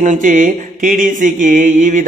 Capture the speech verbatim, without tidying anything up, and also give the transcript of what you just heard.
నుంచి టీడీసీకి ఈ విధంగా.